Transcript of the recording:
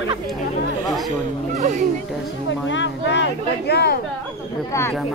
ଆଉ ଏଠି ସୋନି, ଏଇଟା ଶ୍ରୀମୟୀ ମ୍ୟାଡ଼ାମ। ପୂଜା।